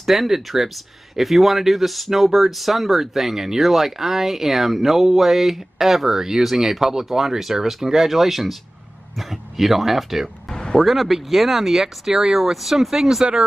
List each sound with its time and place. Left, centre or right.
0.0 s speech: centre
10.5 s a sound: centre
10.8 s speech: centre